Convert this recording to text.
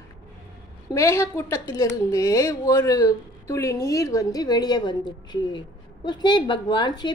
மேகக்கூட்டத்திலிருந்து ஒரு துளி நீர் வந்து வெளியே வந்துச்சு. உஸ்னே பகவான் சே.